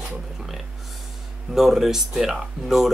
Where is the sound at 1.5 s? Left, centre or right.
Centre.